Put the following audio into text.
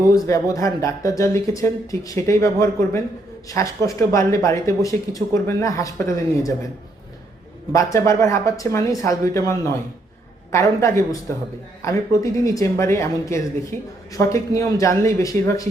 Dose, ব্যবধান doctor যা লিখেছেন ঠিক সেটাই ব্যবহার করবেন। শ্বাসকষ্ট বাড়লে বাড়িতে বসে কিছু করবেন না, হাসপাতালে নিয়ে যাবেন। বাচ্চা বারবার হাঁপাচ্ছে মানেই সালবিউটামল নয়, কারণটা আগে বুঝতে হবে। আমি প্রতিদিনই চেম্বারে এমন কেস দেখি। সঠিক নিয়ম জানলেই বেশিরভাগ।